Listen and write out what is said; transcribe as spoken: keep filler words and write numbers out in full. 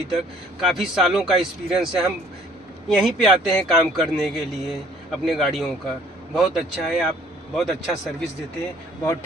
तक काफ़ी सालों का एक्सपीरियंस है। हम यहीं पे आते हैं काम करने के लिए अपने गाड़ियों का। बहुत अच्छा है, आप बहुत अच्छा सर्विस देते हैं, बहुत।